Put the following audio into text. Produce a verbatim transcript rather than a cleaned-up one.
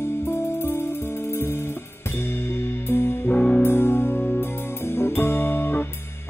(no speech)